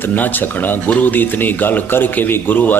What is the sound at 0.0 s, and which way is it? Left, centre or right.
Speech, left.